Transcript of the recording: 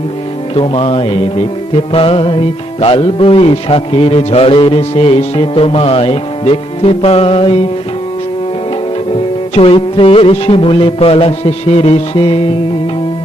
তোমায় দেখতে পাই, কাল বৈশাখীর ঝড়ের শেষে তোমায় দেখতে পাই, চৈত্রের শিমুলে পলাশে শিরিষে।